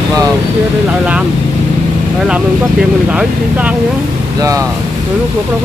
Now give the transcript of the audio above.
Vâng. Kia đi lại làm. Lại làm mình có tiền mình gửi đi cho ăn nữa. Dạ. Rồi lúc cuộc đâu.